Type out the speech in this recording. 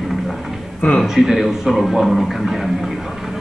Uccidere un solo uomo non cambierà nulla.